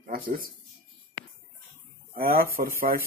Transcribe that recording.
That's it. I have 45.